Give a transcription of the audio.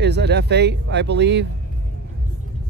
Is an F8, I believe.